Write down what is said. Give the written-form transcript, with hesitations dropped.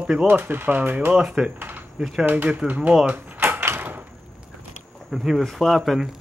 He lost it finally, he lost it. He's trying to get this moth. And he was flapping.